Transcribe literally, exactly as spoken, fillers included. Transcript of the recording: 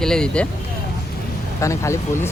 केले तिथे, कारण खाली पोलीस.